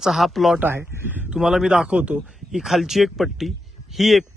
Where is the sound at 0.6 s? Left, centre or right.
Right.